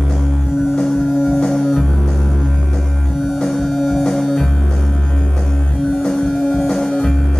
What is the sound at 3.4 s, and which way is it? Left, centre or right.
Music, centre.